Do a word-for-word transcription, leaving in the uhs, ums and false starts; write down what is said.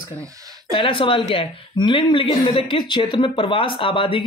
करें। पहला सवाल क्या है, निम्नलिखित में से किस क्षेत्र में प्रवास आबादी की।